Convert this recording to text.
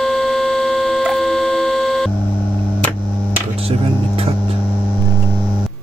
37 i kat.